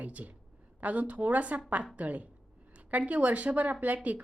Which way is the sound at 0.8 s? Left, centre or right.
Right.